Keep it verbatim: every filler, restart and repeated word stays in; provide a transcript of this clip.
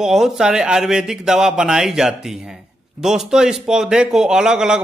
बहुत सारे आयुर्वेदिक दवा बनाई जाती हैं। दोस्तों, इस पौधे को अलग अलग।